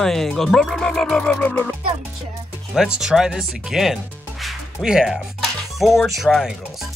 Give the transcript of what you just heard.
Triangles. Blah, blah, blah, blah, blah, blah, blah, blah. Let's try this again. We have 4 triangles.